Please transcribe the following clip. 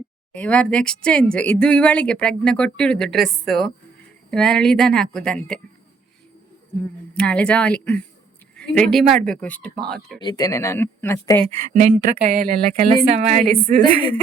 ಇವರ್ದು exchange ಇದು. ಇವಳಿಗೆ ಪ್ರಜ್ಞೆ ಕೊಟ್ಟಿರುದು ಡ್ರೆಸ್ಸು, ಇವಳು ಇದನ್ನು ಹಾಕುದಂತೆ. ನಾಳೆ ಜಾಲಿ ರೆಡಿ ಮಾಡಬೇಕು. ಅಷ್ಟು ಮಾತ್ರ ಉಳಿತೇನೆ ನಾನು. ಮತ್ತೆ ನೆಂಟರ ಕೈಯಲ್ಲೆಲ್ಲ ಕೆಲಸ ಮಾಡಿಸುದು.